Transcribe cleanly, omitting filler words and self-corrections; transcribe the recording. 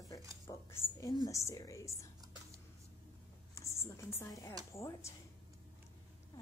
Favorite books in the series. This is Look Inside Airport.